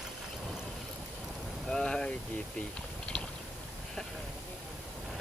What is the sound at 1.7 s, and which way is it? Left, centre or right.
Vehicle, centre.